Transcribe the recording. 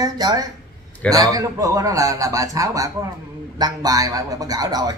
Trời. Cái đó cái lúc đó là bà Sáu bà có đăng bài bà gỡ rồi.